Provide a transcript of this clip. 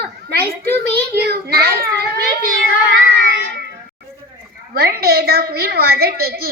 Nice to meet you. Nice to meet you. Bye. One day the queen was taking.